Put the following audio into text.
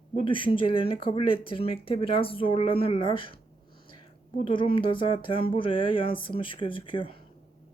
Bu düşüncelerini kabul ettirmekte biraz zorlanırlar. Bu durum da zaten buraya yansımış gözüküyor.